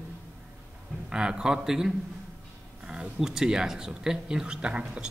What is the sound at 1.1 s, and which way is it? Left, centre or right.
Speech, centre.